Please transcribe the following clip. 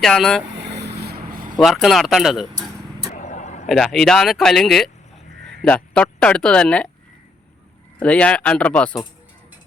ആണ് വർക്ക് നടത്തേണ്ടത്. ഇതാണ് കലുങ്ക്. ഇതാ തൊട്ടടുത്ത് തന്നെ അത് ഈ അണ്ടർപാസും.